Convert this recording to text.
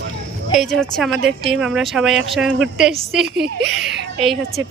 এই যে হচ্ছে আমাদের টিম, আমরা সবাই একসঙ্গে ঘুরতে এসেছি। এই হচ্ছে।